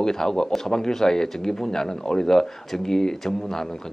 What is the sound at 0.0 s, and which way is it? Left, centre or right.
Speech, centre.